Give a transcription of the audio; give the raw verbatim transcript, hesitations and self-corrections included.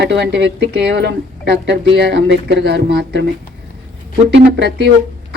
అటువంటి వ్యక్తి కేవలం డాక్టర్ బిఆర్ అంబేద్కర్ గారు మాత్రమే. పుట్టిన ప్రతి ఒక్క.